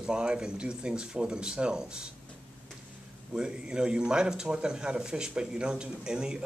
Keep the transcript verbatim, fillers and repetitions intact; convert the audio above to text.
Survive and do things for themselves. You know, you might have taught them how to fish, but you don't do any.